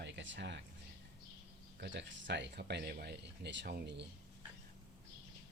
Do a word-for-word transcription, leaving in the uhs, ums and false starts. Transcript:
กระชาก ก็จะใส่เข้าไปในไว้ในช่องนี้